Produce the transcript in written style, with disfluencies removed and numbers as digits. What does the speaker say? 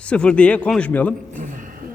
Sıfır diye konuşmayalım.